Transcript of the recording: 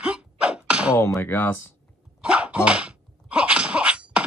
Oh my god. Rồi.